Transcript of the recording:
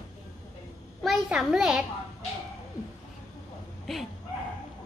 ไม่สำเร็จ